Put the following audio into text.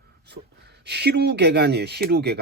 히루개간이에요. 히루개간.